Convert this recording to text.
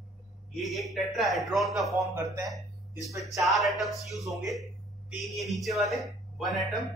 ये एक टेट्राहेड्रॉन का फॉर्म करते हैं जिसमें 4 एटम्स यूज होंगे, 3 ये नीचे वाले, 1 एटम।